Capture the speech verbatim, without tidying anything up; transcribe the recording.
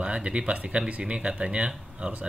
Jadi pastikan di sini katanya harus.